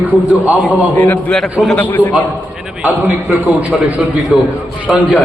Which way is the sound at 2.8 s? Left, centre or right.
Right.